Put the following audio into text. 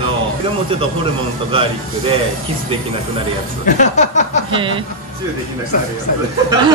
でもちょっとホルモンとガーリックでキスできなくなるやつ。へえ。チューできなくなるやつ。